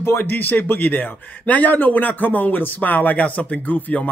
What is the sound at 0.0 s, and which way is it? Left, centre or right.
A man's voice, left.